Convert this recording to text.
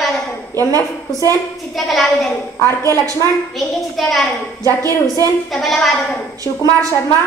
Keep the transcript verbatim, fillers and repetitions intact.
M F Hussain ಚಿತ್ರಕಲಾವಿದರು. R K Lakshman ವ್ಯಂಗ್ಯ ಚಿತ್ರಕಾರರು. ಜಾಕೀರ್ ಹುಸೇನ್ ತಬಲವಾದಕರು. ಶಿವಕುಮಾರ್ ಶರ್ಮಾ.